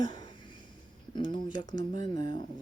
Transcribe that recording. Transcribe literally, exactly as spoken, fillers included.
Ну, як на мене,